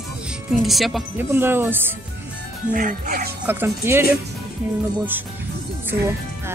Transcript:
Кингисеппа. Мне понравилось, ну, как там пели, именно больше всего.